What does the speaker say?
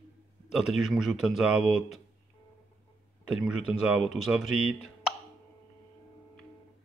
A teď už můžu ten závod uzavřít.